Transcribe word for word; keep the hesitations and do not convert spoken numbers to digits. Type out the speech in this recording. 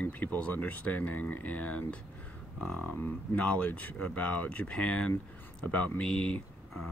People's understanding and um, knowledge about Japan, about me.